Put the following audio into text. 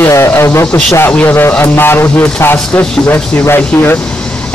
A local shot. We have a model here, Tosca. She's actually right here.